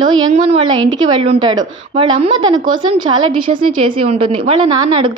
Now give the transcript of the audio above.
యంగ్వన్ వాళ్ళ ఇంటికి వెళ్ళుంటాడు. వాళ్ళ అమ్మ తన కోసం చాలా డిషెస్ని చేసి ఉంటుంది. వాళ్ళ నాన్న అడుగుతాడు.